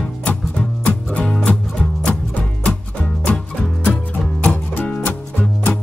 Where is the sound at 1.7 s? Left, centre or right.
Centre.